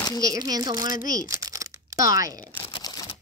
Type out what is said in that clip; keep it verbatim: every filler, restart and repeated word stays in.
You can get your hands on one of these, buy it.